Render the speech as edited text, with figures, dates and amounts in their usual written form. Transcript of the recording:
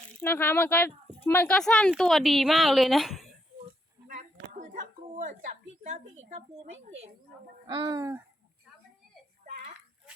นะคะ มันก็ซ่อนตัวดีมากเลยนะ แบบคือถ้าครูจับพริกแล้วพริกอีกถ้าครูไม่เห็น อ่า